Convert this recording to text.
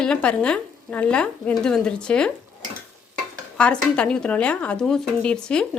எல்லாம் பாருங்கள், நல்லா வெந்து வந்துருச்சு. 1/2 ஸ்பூன் தண்ணி ஊற்றணும் இல்லையா, அதுவும் சுண்டிருச்சு.